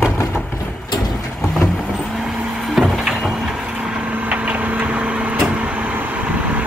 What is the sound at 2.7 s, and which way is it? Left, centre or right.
Wood, centre.